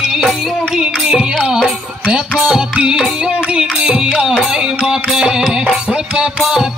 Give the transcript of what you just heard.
ৰিঙিয়াই পেপাটি ৰিঙিয়াই মাতে, ঐ পেপা।